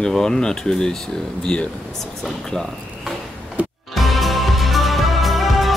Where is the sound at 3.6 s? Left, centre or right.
Right.